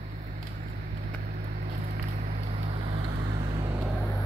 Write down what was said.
(no speech)